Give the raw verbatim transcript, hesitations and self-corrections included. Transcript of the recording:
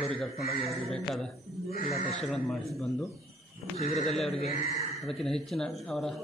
ಕರ್ಕೊಂಡೋಗಿ ಅವರಿಗೆ ಬೇಕಾದ ಎಲ್ಲ ಟೆಸ್ಟ್ಗಳನ್ನು ಮಾಡಿಸಿ ಬಂದು ಶೀಘ್ರದಲ್ಲೇ ಅವರಿಗೆ ಅದಕ್ಕಿಂತ ಹೆಚ್ಚಿನ ಅವರ.